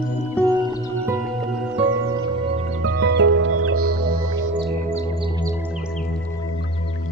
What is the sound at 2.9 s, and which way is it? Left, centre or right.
Music, right.